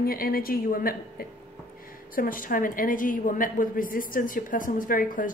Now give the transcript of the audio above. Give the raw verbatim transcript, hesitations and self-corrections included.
Your energy, you were met so much time and energy, you were met with resistance. Your person was very closed.